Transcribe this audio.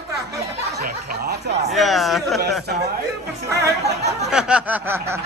Jakarta. Yeah. First time. First time.